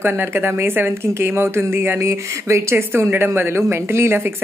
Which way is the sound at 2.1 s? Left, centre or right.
Right.